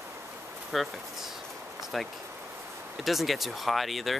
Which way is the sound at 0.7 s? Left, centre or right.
Centre.